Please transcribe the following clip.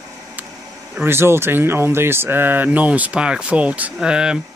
Resulting on this non-spark fault.